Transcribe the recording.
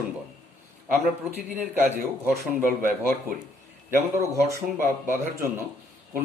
বল। আমরা প্রতিদিনের কাজেও ঘর্ষণ বল ব্যবহার করি। যেমন ধরো, ঘর্ষণ বাধার জন্য কোনো